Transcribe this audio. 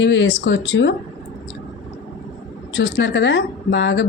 వేసుకోవచ్చు. చూస్తున్నారు కదా, బాగా.